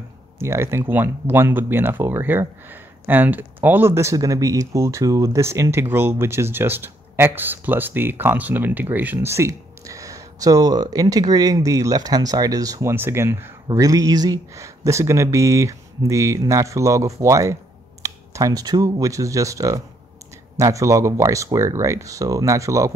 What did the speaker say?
Yeah, I think 1 would be enough over here. And all of this is going to be equal to this integral, which is just x plus the constant of integration c. So integrating the left-hand side is once again really easy. This is going to be the natural log of y times 2, which is just a natural log of y squared, right? So natural log